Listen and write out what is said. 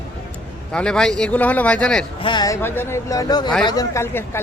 তাহলে ভাই এগুলো হলো ভাইজানের? হ্যাঁ, এই ভাইজান এগুলো হলো, এই ভাইজান কালকে।